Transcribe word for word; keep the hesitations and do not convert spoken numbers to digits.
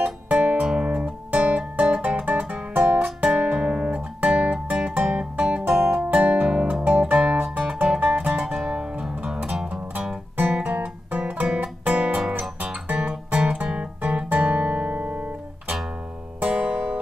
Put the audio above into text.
(no speech)